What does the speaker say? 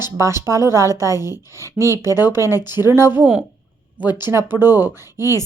బాష్పాలు రాలుతాయి. నీ పెదవిపైన చిరునవ్వు వచ్చినప్పుడు ఈ.